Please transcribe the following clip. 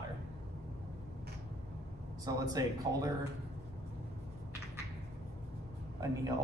So let's say Calder, anneal.